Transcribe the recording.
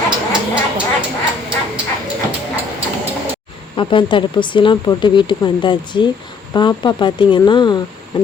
அப்புறம் தடுப்பூசியெல்லாம் போட்டு வீட்டுக்கு வந்தாச்சு. பாப்பா பார்த்திங்கன்னா.